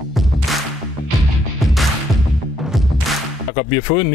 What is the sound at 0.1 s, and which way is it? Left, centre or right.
Music, centre.